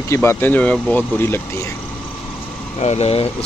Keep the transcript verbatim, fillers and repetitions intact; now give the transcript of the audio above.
की बातें जो है बहुत बुरी लगती हैं और।